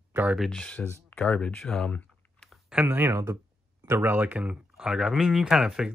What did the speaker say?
Garbage is garbage. And, you know, the relic and autograph. I mean, you kind of